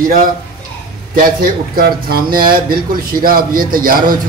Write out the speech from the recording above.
शीरा कैसे उठकर सामने आया, बिल्कुल शीरा अब ये तैयार हो चुका।